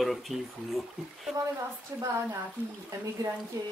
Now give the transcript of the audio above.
Ročníku. No. Vás třeba nějaký emigranti?